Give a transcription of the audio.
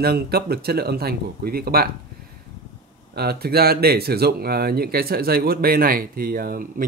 Nâng cấp được chất lượng âm thanh của quý vị các bạn. Thực ra để sử dụng những cái sợi dây USB này thì mình